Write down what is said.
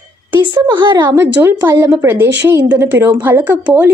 තිස්සමහාරාම ජුල් පල්ලම ප්‍රදේශයේ ඉන්ධන පිරවුම් හලක පෝලිම්.